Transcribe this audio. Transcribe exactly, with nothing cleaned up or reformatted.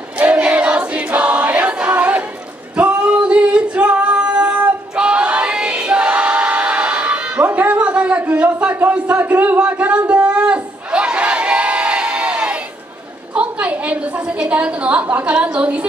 梅干し高野菜。こんにちは。こんにちは。和歌山大学よさこいサークルわからんです。今回演舞させていただくのはわからんど。